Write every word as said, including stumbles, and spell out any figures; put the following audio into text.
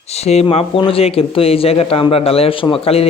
সেই মাপ অনুযায়ী কিন্তু এই জায়গাটা আমরা ঢালাইয়ের সময় কালি।